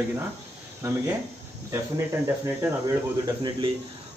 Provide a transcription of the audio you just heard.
ನಮಗೆ definite and definite ನಾವು ಹೇಳ್ಬೋದು ಡೆಫಿನೆಟ್ಲಿ.